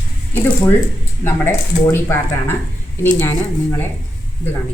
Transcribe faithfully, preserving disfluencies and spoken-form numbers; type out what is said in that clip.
ഇത് ഫുൾ നമ്മുടെ ബോഡി പാർട്ടാണ്. ഇനി ഞാൻ നിങ്ങളെ ഇത് കാണിക്കാം.